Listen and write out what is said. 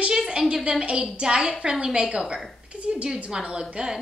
And give them a diet-friendly makeover because you dudes want to look good.